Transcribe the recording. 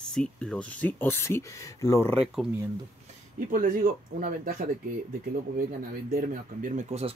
Sí o sí lo recomiendo. Y pues les digo, una ventaja de que luego vengan a venderme o a cambiarme cosas.